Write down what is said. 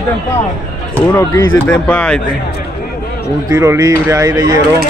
1-15 está empate. Un tiro libre ahí de Yerón.